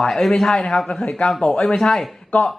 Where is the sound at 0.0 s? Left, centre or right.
Centre.